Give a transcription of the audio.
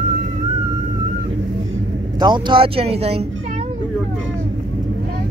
Don't touch anything. New York Mills.